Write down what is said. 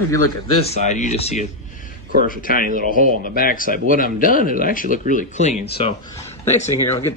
If you look at this side, you just see, of course, a tiny little hole on the back side. But what I'm done, it actually look really clean. So next thing here, I'll get